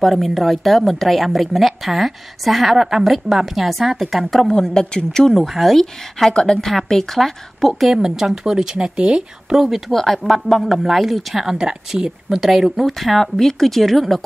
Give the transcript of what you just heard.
ព័ត៌មាន Reuters មន្ត្រីអាមេរិកម្នាក់ថា សហរដ្ឋអាមេរិកបានផ្ញើសារទៅកាន់ក្រុមហ៊ុនដឹកជញ្ជូននោះហើយ ហើយក៏ដឹងថាពេលខ្លះពួកគេមិនចង់ធ្វើដូច្នេះទេ ព្រោះវាធ្វើឲ្យបាត់បង់តម្លៃលើឆាកអន្តរជាតិ។ មន្ត្រីរូបនោះថាវាគឺជារឿងដ៏